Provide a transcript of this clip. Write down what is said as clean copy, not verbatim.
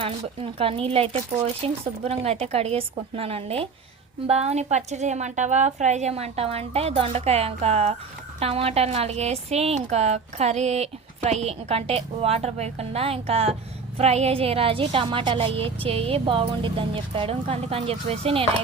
ఇంకా నీళ్ళు అయితే పోసి శుభ్రంగా అయితే కడిగేసుకుంటున్నానండి. బావని పచ్చడి చేయమంటావా ఫ్రై చేయమంటావా అంటే దొండకాయ ఇంకా టమాటాలు నలిగేసి ఇంకా కర్రీ ఫ్రై ఇంకా అంటే వాటర్ పోయకుండా ఇంకా ఫ్రై చేయరాజి టమాటాలు అయ్యి చేయి బాగుండిద్ది అని చెప్పాడు. ఇంకా అందుకని చెప్పేసి నేను.